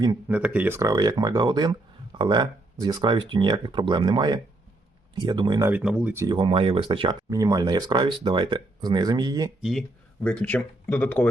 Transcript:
Він не такий яскравий, як Mega 1, але з яскравістю ніяких проблем немає. Я думаю, навіть на вулиці його має вистачати. Мінімальна яскравість, давайте знизимо її і виключимо додаткове.